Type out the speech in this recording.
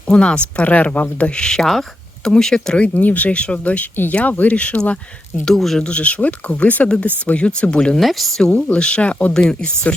У нас перерва в дощах, тому що 3 дні вже йшов дощ, і я вирішила дуже-дуже швидко висадити свою цибулю. Не всю, лише один із сортів.